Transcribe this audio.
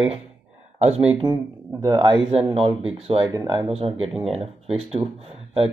I was making the eyes and all big, so I was not getting enough space to